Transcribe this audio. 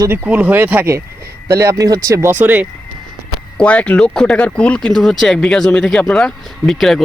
যদি কুল হয়ে থাকে তাহলে আপনি হচ্ছে বছরে কয়েক লক্ষ টাকার কুল কিন্তু হচ্ছে এক বিঘা জমি থেকে আপনারা বিক্রয়।